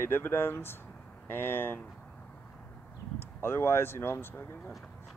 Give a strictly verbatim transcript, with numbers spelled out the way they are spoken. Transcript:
Dividends, and otherwise, you know, I'm just gonna get it in.